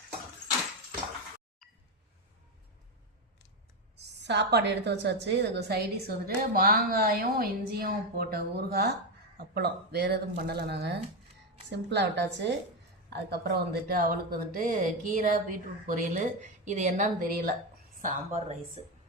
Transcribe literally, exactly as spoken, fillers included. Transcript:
சாப்பாடு எடுத்து வச்சாச்சு. இதுக்கு சைடிஷ் வந்துட்டு மாங்காயும் இஞ்சியும் போட்ட ஊறுகாய், அப்பளம். வேறு எதுவும் பண்ணலை நாங்கள், சிம்பிளாக விட்டாச்சு. அதுக்கப்புறம் வந்துட்டு அவளுக்கு வந்துட்டு கீரை, பீட்ரூட் பொரியல். இது என்னன்னு தெரியல, சாம்பார் ரைஸு.